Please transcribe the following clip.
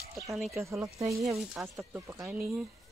पता नहीं कैसा लगता है ये, अभी आज तक तो पकाए नहीं है।